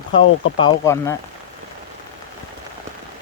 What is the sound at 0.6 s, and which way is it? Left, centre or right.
Speech, centre.